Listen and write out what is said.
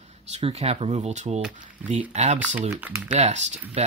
Screw cap removal tool, the absolute best.